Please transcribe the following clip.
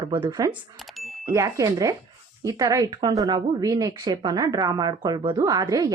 ಮಾಡ್ಬೋದು ಫ್ರೆಂಡ್ಸ್. ಯಾಕೆ ಅಂದರೆ ಈ ಥರ ಇಟ್ಕೊಂಡು ನಾವು ವಿ ನೆಕ್ ಶೇಪನ್ನು ಡ್ರಾ ಮಾಡ್ಕೊಳ್ಬೋದು. ಆದರೆ